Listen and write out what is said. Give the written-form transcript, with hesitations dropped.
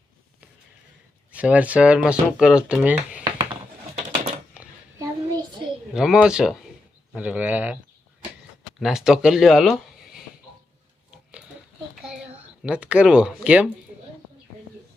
સવાર સવારમાં શું કરો તમે? રમો છો? અરે વાહ, નાસ્તો કરી લ્યો. હાલો. નથી કરવો? કેમ?